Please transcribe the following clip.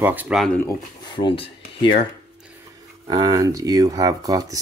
Box branding up front here, and you have got the